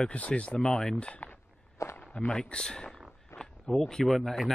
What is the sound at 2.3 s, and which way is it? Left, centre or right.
Speech, centre.